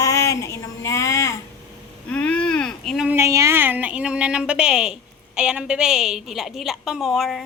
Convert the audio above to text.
Nainom na. Inom na yan. Nainom na ng bebe. Ayan ang bebe. Dila-dila pa more.